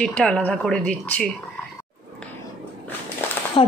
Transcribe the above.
আলাদা করে দিচ্ছি। আর